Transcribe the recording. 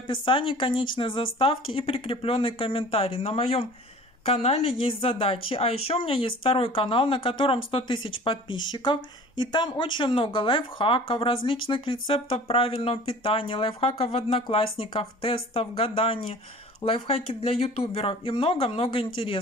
Описании, конечной заставки и прикрепленный комментарий. На моем канале есть задачи, а еще у меня есть второй канал, на котором 100 тысяч подписчиков, и там очень много лайфхаков, различных рецептов правильного питания, лайфхаков в одноклассниках, тестов, гаданий, лайфхаки для ютуберов и много-много интересного.